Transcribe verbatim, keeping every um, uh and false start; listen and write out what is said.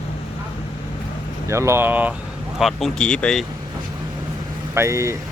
เดี๋ยวรอถอดปุ้งกีไป ไป